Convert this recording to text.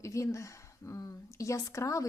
Він яскравий.